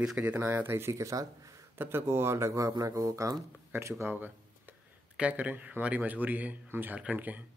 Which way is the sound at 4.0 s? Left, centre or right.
Right.